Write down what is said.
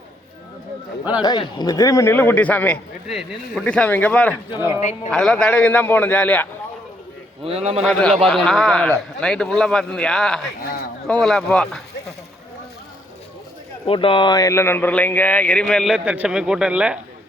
இங்கே திரும்பி நில்லு குட்டிசாமி, குட்டிசாமி இங்கே பாரு. அதெல்லாம் தடவி தான் போகணும் ஜாலியாக. நைட்டு ஃபுல்லாக பார்த்துருந்தியா? தூங்கல அப்போ. கூட்டம் இல்லை நண்பர்களே, இங்கே எரிமேலில் தற்சமயம் கூட்டம் இல்லை.